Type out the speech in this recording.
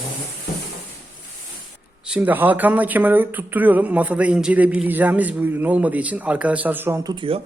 Şimdi Hakan'la Kemal'e tutturuyorum. Masada inceleyebileceğimiz bir ürün olmadığı için arkadaşlar şu an tutuyor.